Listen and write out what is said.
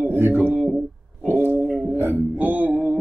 Eagle. And.